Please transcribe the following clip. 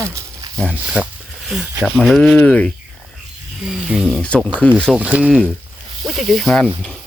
นั่นครับ จับมาเลย นี่ส่งคือส่งคือ อุ้ยจุ๋ย นั่น